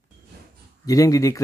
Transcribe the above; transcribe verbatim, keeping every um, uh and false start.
Jadi yang di